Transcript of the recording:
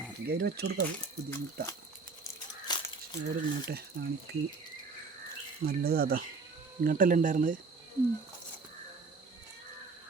അതിൽ വെച്ച് കൊടുക്കാം, അത് ബുദ്ധിമുട്ടാണ്. പക്ഷേ അവിടെ ഇരുന്നോട്ടെ, റാണിക്ക് നല്ലത് അതാ. ഇങ്ങോട്ടല്ലേ ഉണ്ടായിരുന്നത്?